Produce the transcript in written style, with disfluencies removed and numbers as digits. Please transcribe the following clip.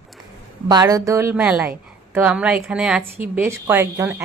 বারোদোল মেলায়। তো আমরা এখানে আছি বেশ কয়েকজন।